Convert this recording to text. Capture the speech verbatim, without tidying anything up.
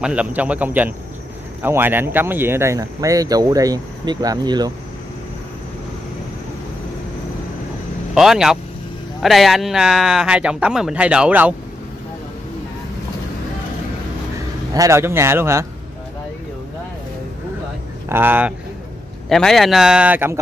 Anh lụm trong cái công trình. Ở ngoài này anh cắm cái gì ở đây nè, mấy trụ ở đây biết làm gì luôn. Ủa anh Ngọc, ở đây anh à, hai chồng tắm rồi mình thay đồ ở đâu? Thay đồ trong nhà luôn hả? À, em thấy anh à, cầm.